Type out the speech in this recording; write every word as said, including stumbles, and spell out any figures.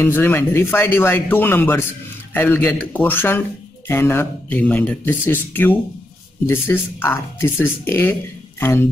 Means remainder. If I divide two numbers, I will get quotient and a remainder. This is Q, this is R, this is A and.